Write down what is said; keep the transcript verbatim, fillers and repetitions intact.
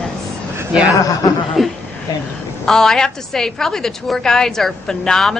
Yeah. Thank you. Oh, I have to say, probably the tour guides are phenomenal.